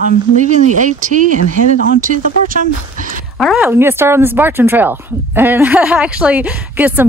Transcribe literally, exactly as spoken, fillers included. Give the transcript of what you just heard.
I'm leaving the A T and headed onto the Bartram. All right, we can get started on this Bartram Trail and actually get some